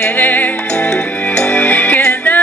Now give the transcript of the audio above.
'Cause